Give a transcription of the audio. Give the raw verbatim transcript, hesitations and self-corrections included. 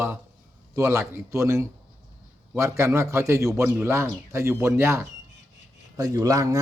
ตัวหลักอีกตัวหนึ่ง วัดกันว่าเขาจะอยู่บนอยู่ล่าง ถ้าอยู่บนยาก ถ้าอยู่ล่างง่าย